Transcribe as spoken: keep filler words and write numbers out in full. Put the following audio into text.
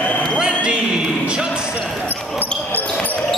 Randy Johnson.